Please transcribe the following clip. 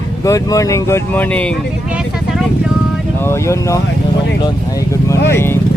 Good morning, good morning. Piyesta sa Romblon. Oh, yun no, yung Romblon. Ay, good morning.